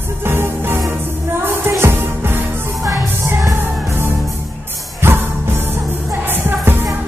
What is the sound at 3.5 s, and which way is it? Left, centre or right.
Music, right.